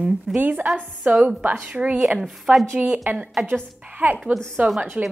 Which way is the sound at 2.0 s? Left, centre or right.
Centre.